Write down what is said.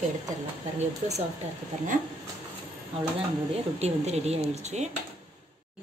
எடுத்துடலாம். பாருங்கள் எவ்வளோ சாஃப்டாக இருக்குது பாருங்கள். அவ்வளோதான், நம்மளுடைய ரொட்டி வந்து ரெடி ஆயிடுச்சு.